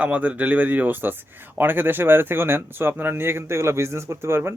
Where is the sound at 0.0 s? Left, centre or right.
Centre.